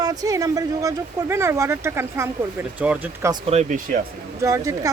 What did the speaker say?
আছে, এই নাম্বারে যোগাযোগ করবেন আর অর্ডারটা কনফার্ম করবেন। জর্জেট কাজ করাই বেশি আছে, জর্জেট।